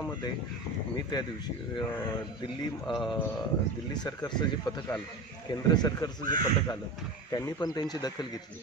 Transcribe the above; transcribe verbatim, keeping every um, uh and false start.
मध्ये मी त्या दिवशी अ, दिल्ली अ, दिल्ली सरकारचं जे पथक आलं, केंद्र सरकारचं जे पथक आलं, त्यांनी पण त्यांची दखल घेतली.